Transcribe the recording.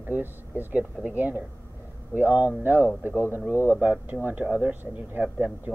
Goose is good for the gander. We all know the golden rule about do unto others as you'd have them do.